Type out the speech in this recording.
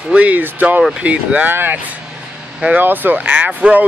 Please don't repeat that. And also Afro